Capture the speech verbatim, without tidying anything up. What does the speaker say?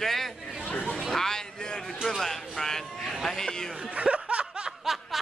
Okay? I did. Quit laughing, Brian. I hate you.